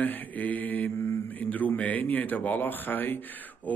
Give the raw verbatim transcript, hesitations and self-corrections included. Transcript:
In, in Rumänien, in der Walachei.